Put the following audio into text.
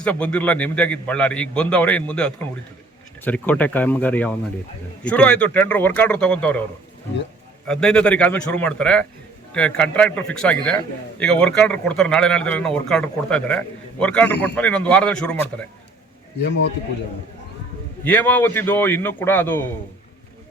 ಬಂದಿರಲ್ಲ, ನೆಮ್ಮದಿಯಾಗಿದ್ದು ಬಳ್ಳಾರಿ. ಈಗ ಬಂದವರೇ ಇನ್ನು ಮುಂದೆ ಹತ್ಕೊಂಡು ಉರಿತದೆ. ಸರಿ, ಕೋಟೆ ಕಾಮಗಾರಿ ಯಾವಾಗ ನಡೆಯುತ್ತೆ? ಶುರು ಆಯಿತು. Tender work order ತಗೊಂತವ್ರೆ ಅವರು. 15ನೇ ತಾರೀಕು ಆದ್ಮೇಲೆ ಶುರು ಮಾಡ್ತಾರೆ. ಕಾಂಟ್ರಾಕ್ಟರ್ ಫಿಕ್ಸ್ ಆಗಿದೆ. ಈಗ ವರ್ಕ್ ಆರ್ಡರ್ ಕೊಡ್ತಾರೆ. ನಾಳೆ ನಾಳೆ ವರ್ಕ್ ಆರ್ಡರ್ ಕೊಡ್ತಾ ಇದ್ದಾರೆ. ವರ್ಕ್ ಆರ್ಡರ್ ಕೊಟ್ಮೇಲೆ ಇನ್ನೊಂದು ವಾರದಲ್ಲಿ ಶುರು ಮಾಡ್ತಾರೆ. ಹೇಮಾವತಿ ಪೂಜೆ. ಹೇಮಾವತಿದು ಇನ್ನೂ ಕೂಡ ಅದು.